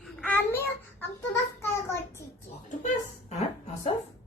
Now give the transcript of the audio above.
আমি octopus colour করছি। Octopus. আর আসাফ?